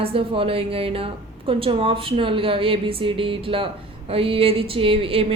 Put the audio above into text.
The following అయినా, కొంచెం ఆప్షనల్గా ABCD ఇట్లా ఏది ఏమి.